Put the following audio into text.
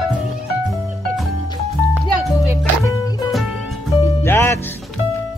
Jax.